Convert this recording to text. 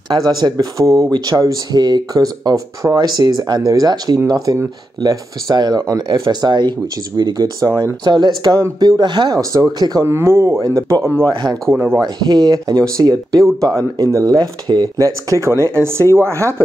As I said before, we chose here because of prices, and there is actually nothing left for sale on FSA, which is a really good sign. So let's go and build a house. So we'll click on more in the bottom right hand corner right here, and you'll see a build button in the left here. Let's click on it and see what happens.